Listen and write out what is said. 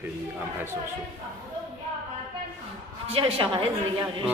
给你安排手术。像小孩子一样，就是。